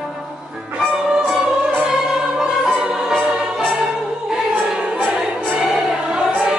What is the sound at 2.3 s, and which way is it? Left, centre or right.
Music, centre.